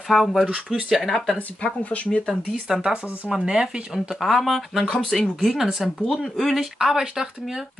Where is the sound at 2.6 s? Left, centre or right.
Centre.